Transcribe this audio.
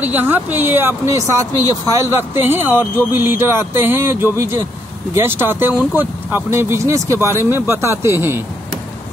यहाँ पे ये अपने साथ में ये फाइल रखते हैं और जो भी लीडर आते हैं, जो भी गेस्ट आते हैं, उनको अपने बिजनेस के बारे में बताते हैं।